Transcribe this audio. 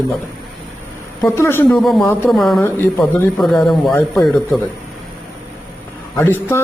10 ലക്ഷം രൂപ മാത്രമാണ് ഈ പദ്ധതി പ്രകാരം വായ്പ എടുത്തത്. അടിസ്ഥാന